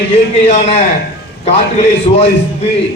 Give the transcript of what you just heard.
இயற்கையான காற்றுகளை சுவாசித்து.